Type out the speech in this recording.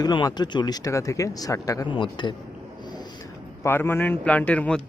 এগুলো মাত্র 40 টাকা থেকে 60 টাকার মধ্যে। পার্মানেন্ট প্লান্টের মধ্যে।